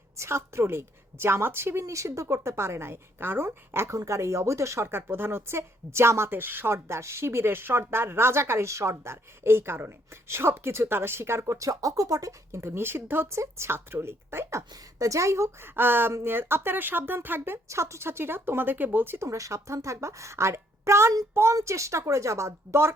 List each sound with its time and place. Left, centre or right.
0.2 s speech: right
1.8 s speech: right
3.9 s speech: right
14.9 s a woman's voice: right
15.7 s speech: right
17.7 s speech: right
19.3 s a woman's voice: right